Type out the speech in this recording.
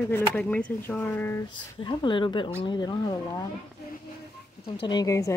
They look like mason jars. They have a little bit only. They don't have a lot. I'm telling you guys that.